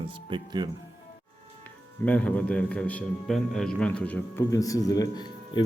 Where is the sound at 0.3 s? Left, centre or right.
Centre.